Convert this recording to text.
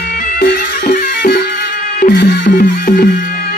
(no speech)